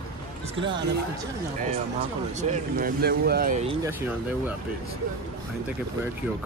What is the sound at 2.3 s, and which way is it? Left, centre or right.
Speech, right.